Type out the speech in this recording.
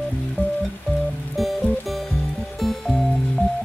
(no speech)